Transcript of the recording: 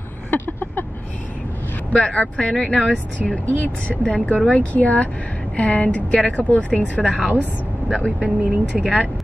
But our plan right now is to eat, then go to IKEA and get a couple of things for the house that we've been meaning to get.